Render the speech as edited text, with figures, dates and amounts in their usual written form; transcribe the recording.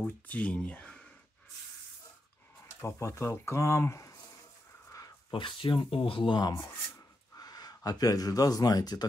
Паутине. По потолкам, по всем углам. Опять же, да, знаете,